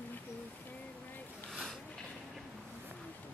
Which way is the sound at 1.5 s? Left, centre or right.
Centre.